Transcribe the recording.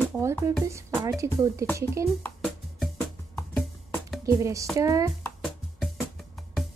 All-purpose flour to coat the chicken. Give it a stir.